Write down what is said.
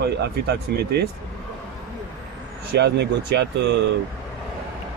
A fi taximetrist? Și ați negociat.